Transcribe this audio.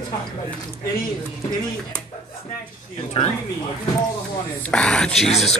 Any End turn. Ah, Jesus.